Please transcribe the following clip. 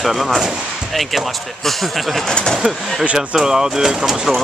Kvällen här. Enkel match blir det. Hur känns det då? Ja, du kommer slå.